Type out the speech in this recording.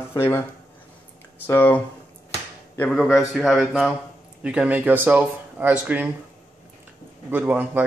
Flavor. So here we go, guys, you have it now. You can make yourself ice cream, good one.